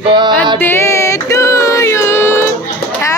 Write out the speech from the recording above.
Birthday to you.